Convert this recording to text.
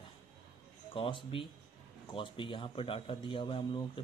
Cos B, cos B यहाँ पर data दिया हुआ है हम लोगों के।